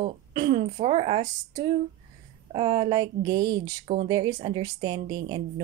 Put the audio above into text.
For us to like gauge kung there is understanding and